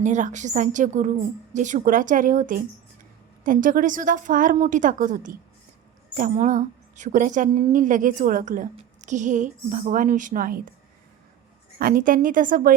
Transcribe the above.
आणि राक्षसांचे गुरु जे शुक्राचार्य होते त्यांच्याकडे सुद्धा फार मोठी ताकद होती. त्यामुळं शुक्राचार्यांनी लगेच ओळखलं की हे भगवान विष्णू आहेत आणि त्यांनी तसं बळी.